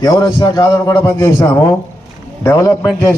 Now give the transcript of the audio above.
ఎవరు వచ్చినా కాదని కూడా పనిచేసినాము, డెవలప్మెంట్ చేసి.